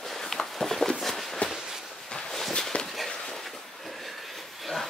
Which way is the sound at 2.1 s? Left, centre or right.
Centre.